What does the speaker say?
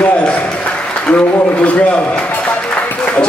Guys, you're a wonderful crowd.